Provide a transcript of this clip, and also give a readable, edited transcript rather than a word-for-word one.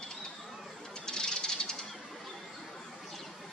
(no speech)